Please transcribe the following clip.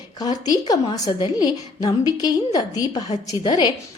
ಕಾರ್ತೀಕ ಮಾಸದಲ್ಲಿ ನಂಬಿಕೆಯಿಂದ ದೀಪ ಹಚ್ಚಿದರೆ.